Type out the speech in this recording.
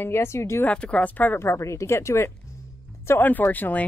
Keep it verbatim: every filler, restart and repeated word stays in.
And yes, you do have to cross private property to get to it. So unfortunately,